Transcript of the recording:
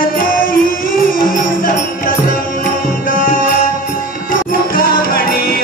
देई संत संग. तुका म्हणे.